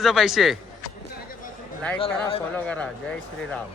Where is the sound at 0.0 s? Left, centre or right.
Centre.